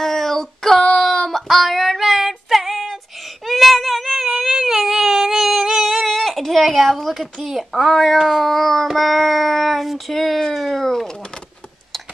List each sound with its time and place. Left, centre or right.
0.0 s child singing: centre
0.9 s a sound: centre
1.5 s child singing: centre
3.2 s whimper: centre
7.4 s child singing: centre
10.4 s speech: centre